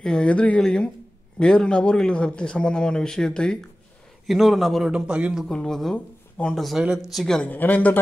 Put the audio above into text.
எதிரிகளையும் வேறு நபர்கள் சம்பந்தமான விஷயத்தை இன்னொரு நபரிடம் பகிர்ந்து கொள்வதோ போன்ற செயலை சிக்காதீங்க. ஏன்னா இந்த